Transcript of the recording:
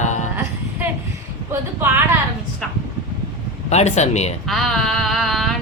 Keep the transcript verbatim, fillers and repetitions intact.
இப்போ வந்து பாட ஆரம்பிச்சிட்டான். பாடு சாமி. ஆ.